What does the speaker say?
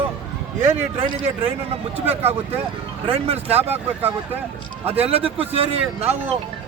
ಏನು ಈ ಡ್ರೈನ್ ಇದೆ, ಡ್ರೈನನ್ನು ಮುಚ್ಚಬೇಕಾಗುತ್ತೆ, ಡ್ರೈನ್ ಮೇಲೆ ಸ್ಲ್ಯಾಬ್ ಹಾಕಬೇಕಾಗುತ್ತೆ. ಅದೆಲ್ಲದಕ್ಕೂ ಸೇರಿ ನಾವು.